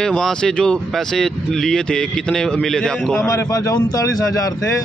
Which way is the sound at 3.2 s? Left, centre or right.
Left.